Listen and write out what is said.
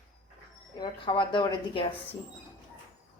এবার খাবার দাবারের দিকে আসছি।